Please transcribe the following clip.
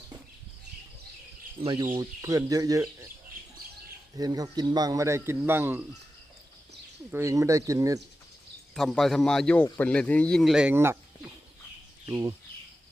มาอยู่เพื่อนเยอะๆ เห็นเขากินบ้างไม่ได้กินบ้าง ตัวเองไม่ได้กินเนี่ย ทำไปทำมาโยกไปเลยทีนี้ยิ่งแรงหนัก ดู